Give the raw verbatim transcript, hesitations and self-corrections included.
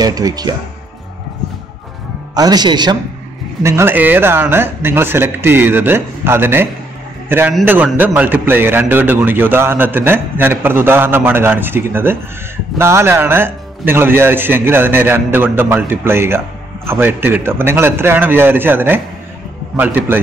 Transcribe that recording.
ആയിട്ട് വെക്കുക. അതിനുശേഷം നിങ്ങൾ ഏതാണ് നിങ്ങൾ സെലക്ട് ചെയ്തത് അതിനെ രണ്ട് കൊണ്ട് മൾട്ടിപ്ലൈ ചെയ്യുക, രണ്ട് കൊണ്ട് ഗുണിക്കുക. ഉദാഹരണത്തിന് ഞാനിപ്പുറത്ത് ഉദാഹരണമാണ് കാണിച്ചിരിക്കുന്നത്. നാലാണ് നിങ്ങൾ വിചാരിച്ചെങ്കിൽ അതിനെ രണ്ട് കൊണ്ട് മൾട്ടിപ്ലൈ ചെയ്യുക, അപ്പോൾ എട്ട് കിട്ടും. അപ്പോൾ നിങ്ങൾ എത്രയാണ് വിചാരിച്ചത് അതിനെ മൾട്ടിപ്ലൈ.